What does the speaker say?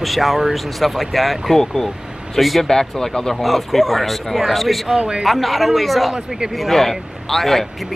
Showers and stuff like that. Cool, cool. So you give back to like other homeless people and everything like that. We always. I'm not always up. Homeless, we give people money. I can be.